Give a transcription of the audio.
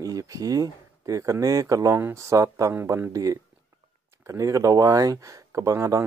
Iphi te kane kalong satang bandi kane ka dawai kabangadang.